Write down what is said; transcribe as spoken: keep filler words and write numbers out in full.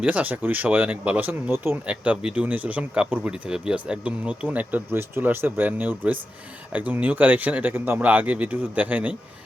Viewers, আশা করি সবাই অনেক ভালো আছেন। নতুন একটা ভিডিও নিয়ে চলে আসলাম কাপড় বিডি থেকে। ভিউয়ার্স, একদম নতুন একটা ড্রেস চলে আসছে, brand new dress, একদম নিউ কালেকশন। এটা কিন্তু আমরা আগে ভিডিও দেখাই নাই।